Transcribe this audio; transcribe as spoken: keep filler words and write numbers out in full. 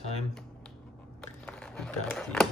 Time. We've got the